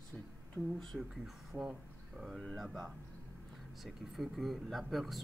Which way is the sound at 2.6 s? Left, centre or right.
Centre.